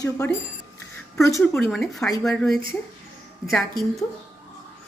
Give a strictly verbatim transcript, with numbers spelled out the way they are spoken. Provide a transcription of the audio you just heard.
করে। প্রচুর পরিমাণে ফাইবার রয়েছে, যা কিন্তু।